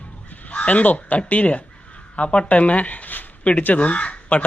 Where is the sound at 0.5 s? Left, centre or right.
Left.